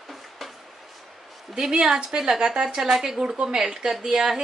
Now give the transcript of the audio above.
धीमी आंच पे लगातार चला के गुड़ को मेल्ट कर दिया है।